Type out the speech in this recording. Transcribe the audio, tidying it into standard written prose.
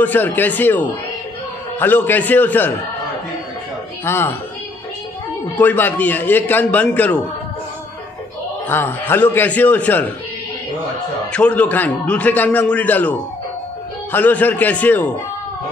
Sir कैसे हो? Hello कैसे हो सर? हाँ कोई बात नहीं है, एक कान बंद करो। हाँ हेलो कैसे हो सर? छोड़ दो कान, दूसरे कान में अंगुली डालो। हेलो सर कैसे हो?